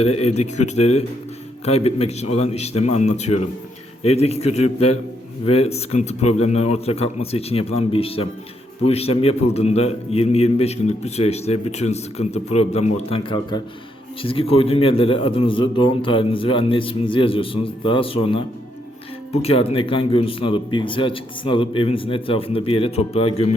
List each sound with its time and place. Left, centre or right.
0.0 s a man's voice: left